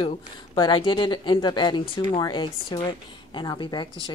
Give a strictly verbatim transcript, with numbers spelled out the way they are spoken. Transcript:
But I did end up adding two more eggs to it, and I'll be back to show you.